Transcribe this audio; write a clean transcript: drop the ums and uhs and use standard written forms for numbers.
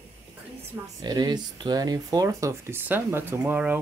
Christmas. It is 24th of December tomorrow.